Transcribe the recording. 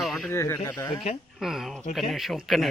Okay. ఒక్క నిమిషం, ఒక్క నిమిషం.